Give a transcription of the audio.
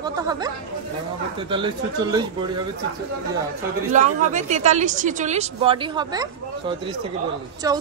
কত হবে? 43 46, বডি হবে 36। লং হবে 43 46, বডি হবে 34 থেকে 42।